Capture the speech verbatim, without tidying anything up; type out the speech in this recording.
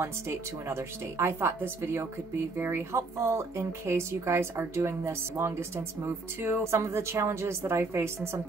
One state to another state. I thought this video could be very helpful in case you guys are doing this long distance move too. Some of the challenges that I faced and some